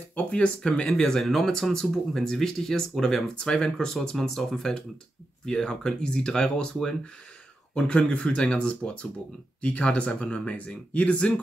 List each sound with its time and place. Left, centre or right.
0.1 s speech: centre